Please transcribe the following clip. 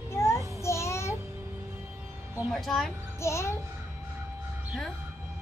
One more time? Huh?